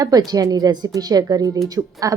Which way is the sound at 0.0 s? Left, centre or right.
Right.